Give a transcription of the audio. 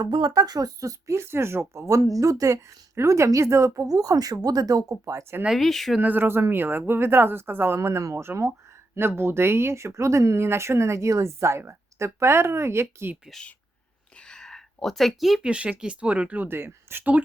Робила так, що в суспільстві жопа. Людям їздили по вухам, що буде деокупація. Навіщо, не зрозуміло. Якби відразу сказали, ми не можемо, не буде її, щоб люди ні на що не надіялись зайве. Тепер є кіпіш. Оцей кіпіш, який створюють люди штучно.